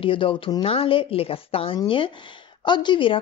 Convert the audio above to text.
Periodo autunnale, le castagne. Oggi vi